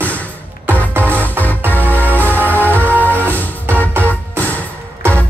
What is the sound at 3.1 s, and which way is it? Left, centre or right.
Music, left.